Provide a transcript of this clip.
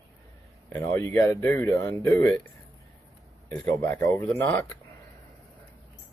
And all you got to do to undo it is go back over the nock.